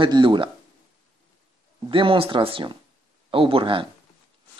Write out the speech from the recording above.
هاد الأولى démonstration أو برهان.